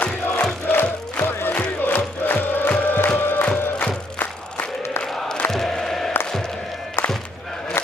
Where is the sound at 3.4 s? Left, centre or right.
Left.